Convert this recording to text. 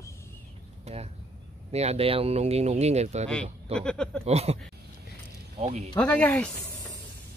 Ya. Ini ada yang nungging-nungging gitu tuh. Tuh. Oh. Oh gitu. Oke guys.